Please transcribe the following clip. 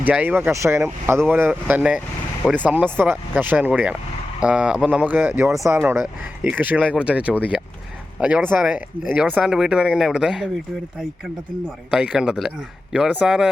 ജൈവ കർഷകനും അതുപോലെ തന്നെ ഒരു സമ്മിശ്ര കർഷകൻ കൂടിയാണ്. അപ്പം നമുക്ക് ജോർജ് സാറിനോട് ഈ കൃഷികളെക്കുറിച്ചൊക്കെ ചോദിക്കാം. ജോർജ് സാറേ, ജോർജ് സാറിന്റെ വീട്ടുപേര് എങ്ങനെയാണ് ഇവിടുത്തെ? എന്റെ വീട്ടുപേര് തൈക്കണ്ടത്തിൽ എന്ന് പറയും. തൈക്കണ്ടത്തിൽ. George sir.